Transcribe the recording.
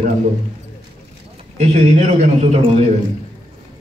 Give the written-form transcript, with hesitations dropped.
Ese dinero que a nosotros nos deben.